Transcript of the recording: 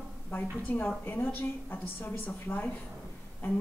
By putting our energy at the service of life and